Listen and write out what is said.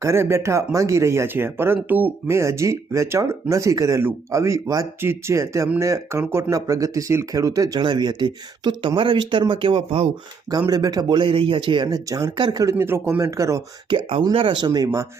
ઘરે બેઠા માંગી રહ્યા છે, પરંતુ મેં હજી વેચાણ નથી કરેલું. આવી વાતચીત છે તે અમને કણકોટના પ્રગતિશીલ ખેડૂતે જણાવી હતી. તો તમારા વિસ્તારમાં કેવા ભાવ ગામડે બેઠા બોલાઈ રહ્યા છે અને જાણકાર ખેડૂત મિત્રો કોમેન્ટ કરો કે આવનારા સમયમાં.